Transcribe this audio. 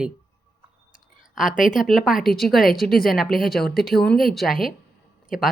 आता इथे आपल्याला पहाटीची गळ्याची डिझाईन आपल्या ह्याच्यावरती ठेवून घ्यायची आहे. हे पहा.